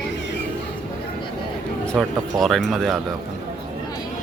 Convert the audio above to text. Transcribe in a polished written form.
असं वाटतं फॉरेनमध्ये आलो आपण.